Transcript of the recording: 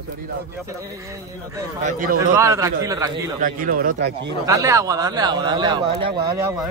Tranquilo, bro. Hermano, tranquilo, tranquilo. Tranquilo, bro, tranquilo. Dale agua, dale agua, dale agua. Dale agua, dale agua.